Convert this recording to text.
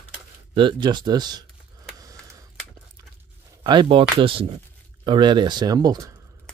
Just this. I bought this already assembled.